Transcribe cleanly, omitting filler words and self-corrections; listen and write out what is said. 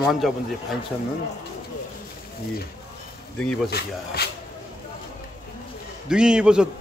환자분들이 많이 찾는 이 능이버섯이야. 능이버섯.